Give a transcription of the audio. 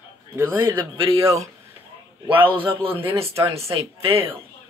Deleted the video while I was uploading, then it's starting to say fail.